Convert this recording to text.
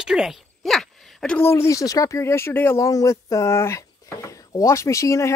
Yesterday. Yeah, I took a load of these to the scrapyard yesterday along with a wash machine I